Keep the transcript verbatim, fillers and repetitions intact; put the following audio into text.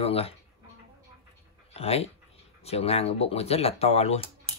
Mọi người. Đấy, chiều ngang cái bụng rất là to luôn.